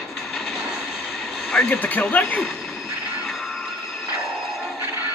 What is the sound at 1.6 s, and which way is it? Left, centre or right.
Speech, left.